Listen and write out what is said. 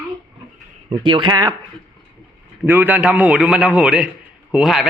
เกียวครับ ดูตอนทำหูดูมันทำหูดิ หูหายไป